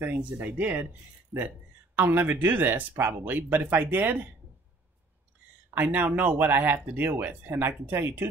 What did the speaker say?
Things that I did that I'll never do this probably, but if I did, I now know what I have to deal with. And I can tell you two